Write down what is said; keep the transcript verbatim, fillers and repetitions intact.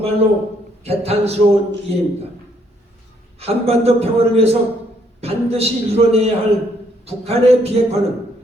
정말로 개탄스러운 일입니다. 한반도 평화를 위해서 반드시 이뤄내야 할 북한의 비핵화는.